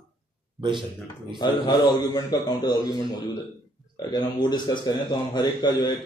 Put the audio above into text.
बेशक, बिल्कुल। हर आर्ग्यूमेंट का काउंटर आर्ग्यूमेंट मौजूद है। अगर हम वो डिस्कस करें तो हम हर एक का जो है।